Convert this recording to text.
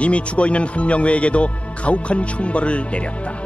이미 죽어있는 한명회에게도 가혹한 형벌을 내렸다.